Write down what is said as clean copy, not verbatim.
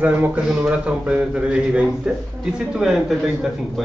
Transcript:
Sabemos que su número está comprendido entre 10 y 20. ¿Y si estuviera entre 30 y 50?